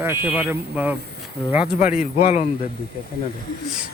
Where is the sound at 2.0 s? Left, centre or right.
Left.